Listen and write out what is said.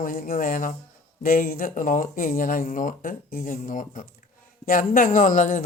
എനിക്ക് വേണം. ദേ ഇത് ക്രോസ് ചെയ്യണം ഇങ്ങോട്ട്, ഇതിങ്ങോട്ട്. എന്തെങ്കിലും ഉള്ളത്.